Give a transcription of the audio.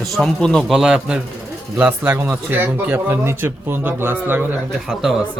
সম্পূর্ণ গলায় আপনার গ্লাস লাগানো আছে এবং কি আপনার নিচে পর্যন্ত গ্লাস লাগানো এবং কি হাতাও আছে।